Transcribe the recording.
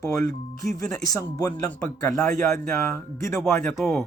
Paul, given na isang buwan lang pagkalaya niya, ginawa niya to.